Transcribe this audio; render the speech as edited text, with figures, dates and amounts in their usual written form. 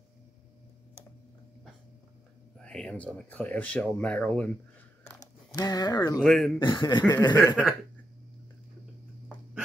Hands on a clamshell, Marilyn. Marilyn. Lynn.